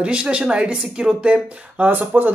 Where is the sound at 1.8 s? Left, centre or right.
Right.